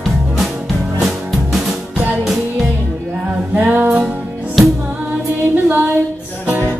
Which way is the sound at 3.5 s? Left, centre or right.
Right.